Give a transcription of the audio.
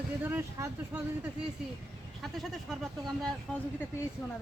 যে ধরনের সাহায্য সহযোগিতা পেয়েছি, সাথে সাথে সর্বাত্মক আমরা সহযোগিতা পেয়েছি ওনাদের।